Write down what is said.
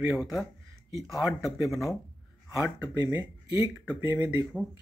ये होता कि 8 डब्बे बनाओ, 8 डब्बे में एक डब्बे में देखो।